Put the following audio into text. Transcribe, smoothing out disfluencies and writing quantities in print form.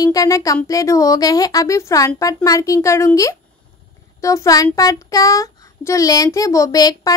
करना कंप्लीट हो गए है। अभी front part marking करूँगी। तो फ्रंट पार्ट का जो लेंथ है वो बैक पार्ट।